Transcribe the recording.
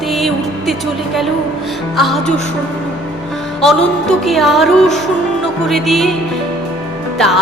উঠতে চলে গেল আজও শূন্য, অনন্তকে আরো শূন্য করে দিয়ে।